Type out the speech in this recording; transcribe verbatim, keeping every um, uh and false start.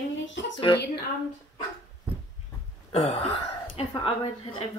Eigentlich so Ja. jeden Abend. Er verarbeitet halt einfach.